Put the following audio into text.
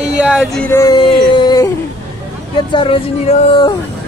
रे के छ रोजिनी रो?